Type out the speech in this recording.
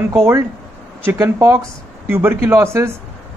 Cold, chicken pox, tuberculosis.